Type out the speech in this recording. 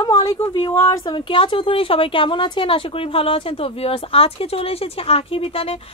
আসসালামু আলাইকুম ভিউয়ার্স, আমি কেয়া চৌধুরী। সবাই কেমন আছেন? আশা করি ভালো আছেন। তো ভিউয়ার্স, আজকে চলে এসেছি আখি বিতানে।